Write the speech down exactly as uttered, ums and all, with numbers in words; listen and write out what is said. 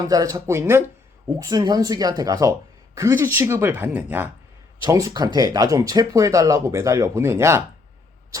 남자를 찾고 있는 옥순 현숙이한테 가서 그지 취급을 받느냐, 정숙한테 나 좀 체포해달라고 매달려 보느냐.